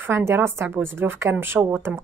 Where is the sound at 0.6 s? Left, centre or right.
Right.